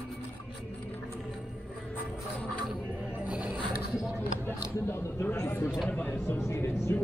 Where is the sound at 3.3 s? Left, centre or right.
Right.